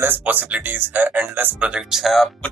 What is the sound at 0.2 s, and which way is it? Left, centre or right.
Speech, right.